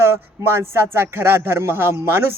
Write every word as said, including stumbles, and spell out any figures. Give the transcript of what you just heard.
माणसाचा खरा धर्म हा माणूस.